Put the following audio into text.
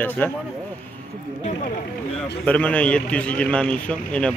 Sizlar. 1 720 000 so'm. Yana.